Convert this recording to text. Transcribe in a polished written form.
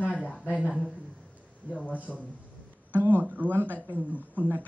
น่าอยากได้นั้นคือ เยาวชน ทั้งหมดล้วนแต่เป็นคุณ